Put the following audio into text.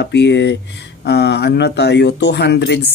Happy, ano na tayo, 200.